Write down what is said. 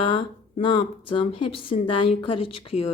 Ne yaptım? Hepsinden yukarı çıkıyorum.